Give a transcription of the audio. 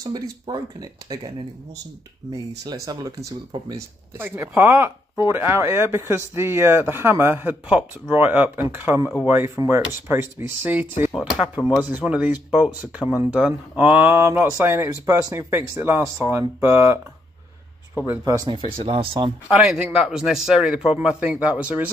Somebody's broken it again and it wasn't me. So let's have a look and see what the problem is. Taking it apart, brought it out here because the hammer had popped right up and come away from where it was supposed to be seated. What happened was is one of these bolts had come undone. I'm not saying it was the person who fixed it last time, but it's probably the person who fixed it last time. I don't think that was necessarily the problem. I think that was a result.